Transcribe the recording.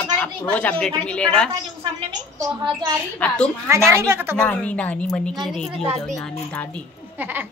आपको रोज अपडेट मिलेगा। सामने में तो हजारी। तुम नानी नानी नानी बनने के लिए रेडी हो जाओ, नानी दादी।